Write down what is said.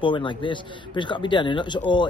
Boring like this, but it's got to be done, and it's all